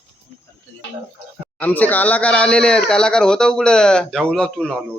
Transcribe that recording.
आमचे कलाकार आलेले आहेत. कलाकार होता उघड. देवलातून आलो.